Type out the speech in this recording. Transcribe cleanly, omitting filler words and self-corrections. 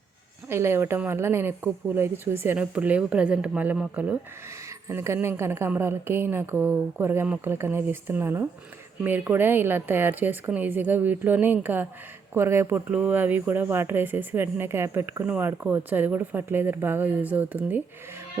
ఇలా ఇవ్వటం వల్ల నేను ఎక్కువ పూలు అయితే చూశాను. ఇప్పుడు లేవు ప్రజెంట్ మల్లె మొక్కలు. అందుకని నేను కనకాంబరాలకి, నాకు కూరగాయ మొక్కలకి అనేది ఇస్తున్నాను. మీరు కూడా ఇలా తయారు చేసుకుని ఈజీగా వీటిలోనే ఇంకా కూరగాయ పొట్లు అవి కూడా వాటర్ వేసేసి వెంటనే క్యాప్ పెట్టుకుని వాడుకోవచ్చు. అది కూడా ఫర్టిలైజర్ బాగా యూజ్ అవుతుంది.